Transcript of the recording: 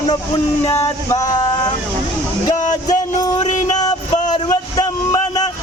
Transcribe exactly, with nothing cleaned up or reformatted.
ಪುಣ್ಯಾತ್ಮ ಗಾಜನೂರಿನ ಪಾರ್ವತಮ್ಮನ.